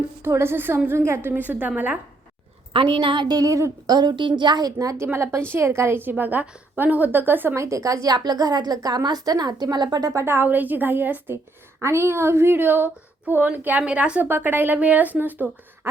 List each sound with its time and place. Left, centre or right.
0.2 s a woman's voice: right
1.3 s speech: right
3.2 s a woman's voice: right
3.5 s speech: right
3.9 s a woman's voice: right
5.1 s a woman's voice: right
7.5 s a woman's voice: right
10.2 s speech: right
11.8 s speech: right; by 14.3 s centre
14.3 s speech: right